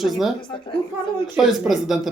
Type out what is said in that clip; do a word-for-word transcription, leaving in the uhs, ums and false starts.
Ojczyzny? Ku chwale Kto jest prezydentem?